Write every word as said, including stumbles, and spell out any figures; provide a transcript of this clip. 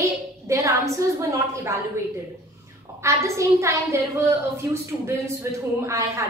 Their answers were not evaluated. At the same time, there were a few students with whom I had